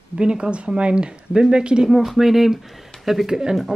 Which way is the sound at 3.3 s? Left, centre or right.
Right.